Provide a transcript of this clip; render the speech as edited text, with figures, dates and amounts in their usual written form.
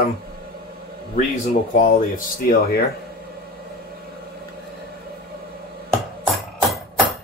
Some reasonable quality of steel here.